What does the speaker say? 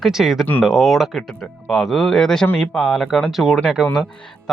ചെയ്തിട്ടുണ്ട്, ഓടൊക്കെ ഇട്ടിട്ട്. അപ്പോൾ അത് ഏകദേശം ഈ പാലക്കാടൻ ചൂടിനൊക്കെ ഒന്ന്